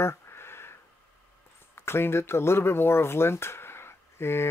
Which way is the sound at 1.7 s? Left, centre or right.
Left.